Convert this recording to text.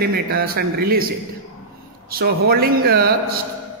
Centimeters and release it. So holding